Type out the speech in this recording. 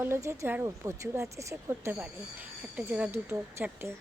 যে যার প্রচুর আছে সে করতে পারে, একটা জায়গায় দুটো চারটে।